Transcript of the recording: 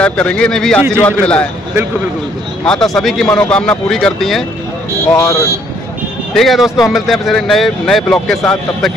करेंगे, इन्हें भी आशीर्वाद मिला है। बिल्कुल बिल्कुल बिल्कुल। माता सभी की मनोकामना पूरी करती हैं। और ठीक है दोस्तों, हम मिलते हैं फिर नए नए ब्लॉग के साथ, तब तक।